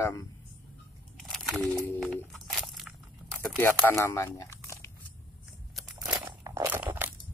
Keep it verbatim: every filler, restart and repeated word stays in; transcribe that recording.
Di setiap tanamannya.